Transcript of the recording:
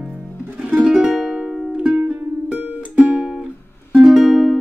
(no speech)